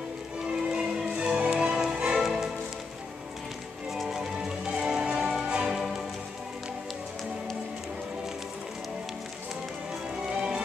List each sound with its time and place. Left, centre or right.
0.5 s music: centre
3.9 s music: centre